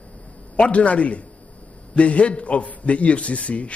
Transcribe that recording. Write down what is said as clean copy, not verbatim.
Ordinarily, the head of the EFCC